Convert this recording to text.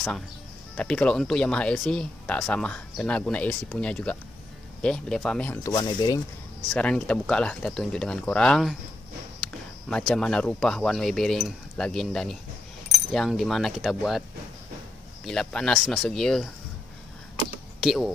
Pasang. Tapi kalau untuk Yamaha LC tak sama, kena guna LC punya juga. Okey, boleh faham eh untuk one way bearing. Sekarang ni kita buka lah, kita tunjuk dengan korang macam mana rupa one way bearing Lagenda ni, yang dimana kita buat bila panas masuk gear KO.